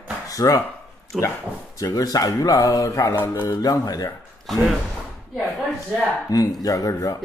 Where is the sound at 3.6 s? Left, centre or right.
Left.